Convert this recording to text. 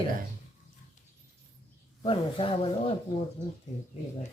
คนก็ทราบว่าโอ้ยปูมันถือเรียกว่า